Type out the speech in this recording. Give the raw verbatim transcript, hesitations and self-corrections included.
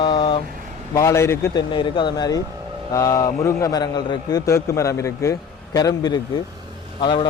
வாழை இருக்குது, தென்னை இருக்குது, அதே மாதிரி முருங்கை மரங்கள் இருக்குது, தேக்கு மரம் இருக்குது, கரும்பு இருக்குது. அதை விட.